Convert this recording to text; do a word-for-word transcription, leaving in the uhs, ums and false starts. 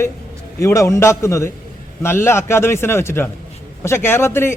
ഇവിടെ ഉണ്ടാക്കുന്നത് നല്ല അക്കാദമിക്സിനെ വെച്ചിട്ടാണ്. പക്ഷേ കേരളത്തിൽ.